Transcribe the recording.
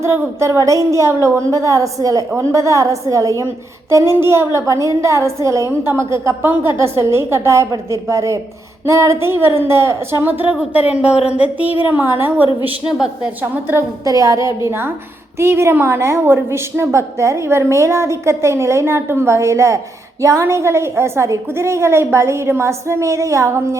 சமுத்திரகுப்தர் வட இந்தியாவில் 9 அரசுகளையும் தென்னிந்தியாவில் 12 அரசுகளையும் தமக்கு கப்பம் கட்ட சொல்லி கட்டாயப்படுத்தியிருப்பார். அடுத்து இவர் இந்த சமுத்திரகுப்தர் என்பவர் வந்து தீவிரமான ஒரு விஷ்ணு பக்தர். சமுத்திரகுப்தர் யார் அப்படின்னா தீவிரமான ஒரு விஷ்ணு பக்தர். இவர் மேலாதிக்கத்தை நிலைநாட்டும் வகையில் குதிரைகளை பலியிடும் அஸ்வமேத யாகம்.